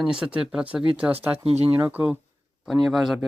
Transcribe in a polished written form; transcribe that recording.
Niestety pracowity ostatni dzień roku, ponieważ